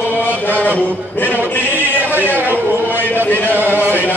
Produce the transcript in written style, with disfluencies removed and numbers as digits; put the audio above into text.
واختاره من حبه خيره وإذا.